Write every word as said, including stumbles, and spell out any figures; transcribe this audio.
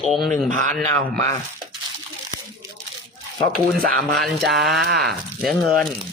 องค์หนึ่งพันเอามา พระคุณสามพันจ้า เนื้อเงิน